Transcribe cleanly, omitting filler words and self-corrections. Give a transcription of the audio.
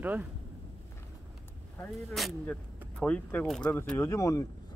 타일을 이제 도입되고 그러면서 요즘은.